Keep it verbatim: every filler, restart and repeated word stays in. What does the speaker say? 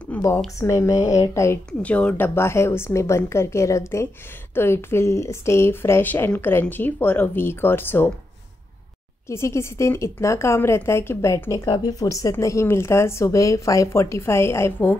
Box में मैं air tight जो डब्बा है उसमें बंद करके रख दें तो it will stay fresh and crunchy for a week or so. किसी किसी दिन इतना काम रहता है कि बैठने का भी फुर्सत नहीं मिलता। सुबह five forty five I woke.